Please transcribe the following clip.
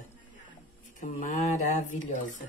Fica maravilhosa.